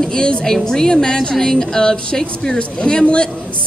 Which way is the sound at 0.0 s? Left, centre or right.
Left.